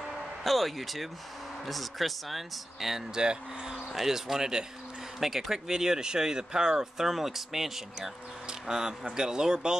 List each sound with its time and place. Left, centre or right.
0.4 s speech: centre
3.2 s speech: centre